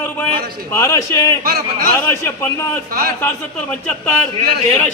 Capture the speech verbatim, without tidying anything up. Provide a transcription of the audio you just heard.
रुपये, बाराशे, बाराशे पन्नास, साठ, सत्तर, पंच्याहत्तर, तेराशे.